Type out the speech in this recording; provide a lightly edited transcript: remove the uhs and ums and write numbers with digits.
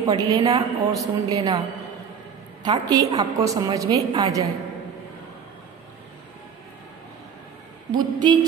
पढ़ लेना और सुन लेना ताकि आपको समझ में आ जाए। बुद्धि।